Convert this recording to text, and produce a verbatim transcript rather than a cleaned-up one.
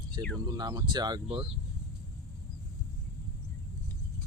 সেই বন্ধুর নাম হচ্ছে আকবর।